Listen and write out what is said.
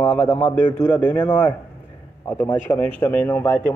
Ela vai dar uma abertura bem menor. Automaticamente também não vai ter